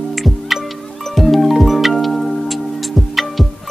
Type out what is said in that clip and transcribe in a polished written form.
(no speech)